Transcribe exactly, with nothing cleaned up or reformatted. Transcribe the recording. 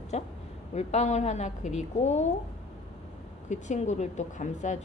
그죠? 물방울 하나 그리고 그 친구를 또 감싸.